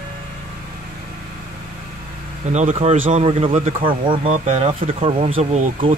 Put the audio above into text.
And now the car is on, we're going to let the car warm up, and after the car warms up, we'll go